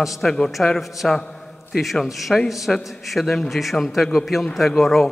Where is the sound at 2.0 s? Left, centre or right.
Centre.